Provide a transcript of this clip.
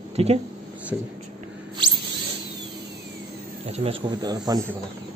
ठीक है, सही। अच्छा, मैं इसको पानी से बना।